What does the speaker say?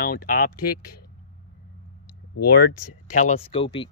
Mount Optic Ward's telescopic.